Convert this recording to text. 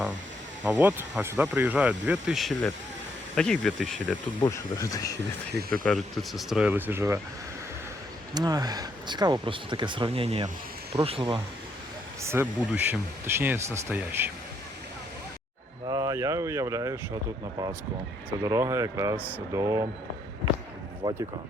А вот, а сюда приезжают 2000 лет. Таких 2000 лет, тут больше даже тисячі лет, як то кажуть, тут все строїлось і живе. Цікаво просто таке сравнение прошлого с будущим, точнее, с настоящим. Да, я уявляю, що тут на Пасху. Це дорога якраз до Ватикану.